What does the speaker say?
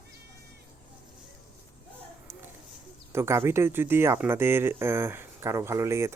তো গাভীটা যদি আপনাদের কারো ভালো লেগে